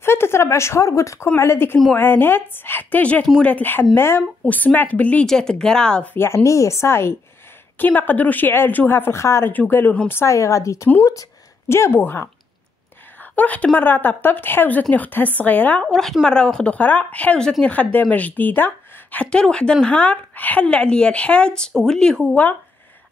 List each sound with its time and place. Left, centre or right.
0.0 s a woman's voice: left
4.5 s a woman's voice: left
5.2 s speech: centre
6.1 s speech: left
7.8 s a woman's voice: left
9.5 s a woman's voice: left
10.2 s speech: left
13.2 s a sound: left
13.7 s a woman's voice: left
15.8 s a woman's voice: centre
18.1 s a woman's voice: left
19.1 s speech: centre